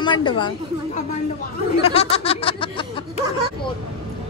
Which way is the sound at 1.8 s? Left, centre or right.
Centre.